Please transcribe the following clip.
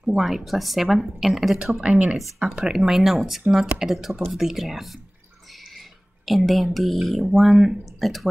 Y plus 7, and at the top I mean it's upper in my notes, not at the top of the graph. And then the one that